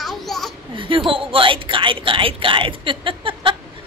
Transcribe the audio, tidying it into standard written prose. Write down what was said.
हो काय काय काय काय.